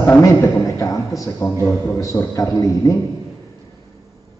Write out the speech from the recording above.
Esattamente come Kant, secondo il professor Carlini.